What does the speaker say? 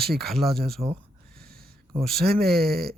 갈라져서 그 샘에.